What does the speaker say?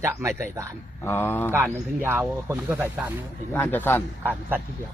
จะไม่ใส่สาร อ๋อ ก้านมันถึงยาวคนที่เขาใส่สารเห็น ก้านจะสั้น ก้านสั้นทีเดียว